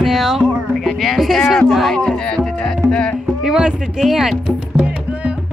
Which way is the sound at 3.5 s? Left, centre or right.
Centre.